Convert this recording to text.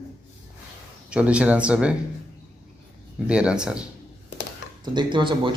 40-এর answer হবে B এর answer. তো দেখতে পাচ্ছ বইটা।